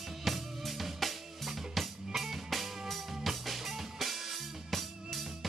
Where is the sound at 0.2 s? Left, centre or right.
Centre.